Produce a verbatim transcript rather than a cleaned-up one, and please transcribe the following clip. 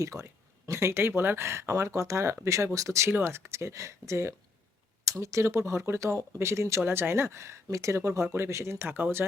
করে। এটাই বলার আমার কথার বিষয়বস্তু ছিল আজকে, যে মিথ্যের ওপর ভর করে তো বেশি দিন চলা যায় না, মিথ্যের ওপর ভর করে বেশি দিন থাকাও যায়।